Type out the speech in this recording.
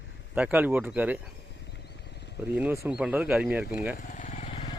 தக்காளி போட்டிருக்காரு. ஒரு இன்வெஸ்ட்மெண்ட் பண்ணுறதுக்கு அருமையாக இருக்குங்க.